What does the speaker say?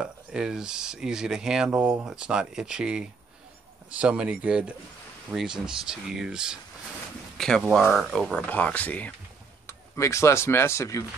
Is easy to handle. It's not itchy. So many good reasons to use Kevlar over epoxy. Makes less mess if you